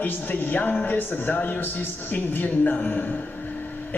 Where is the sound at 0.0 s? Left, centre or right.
Left.